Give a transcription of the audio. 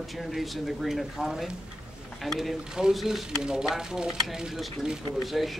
Opportunities in the green economy, and it imposes unilateral changes to equalization.